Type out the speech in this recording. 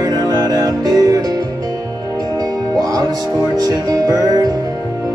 A lot out there, while the scorch and burn.